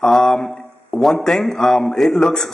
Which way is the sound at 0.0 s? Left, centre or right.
Centre.